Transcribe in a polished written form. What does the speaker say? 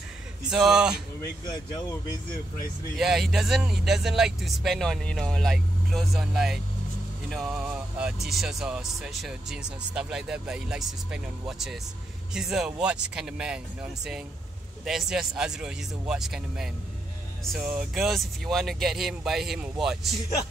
So Omega jauh beza price range. Yeah, he doesn't like to spend on, you know, like clothes on like, you know, t-shirts or sweatshirt, jeans or stuff like that. But he likes to spend on watches. He's a watch kind of man, you know what I'm saying? That's just Azrul. He's a watch kind of man. So girls, if you want to get him, buy him a watch.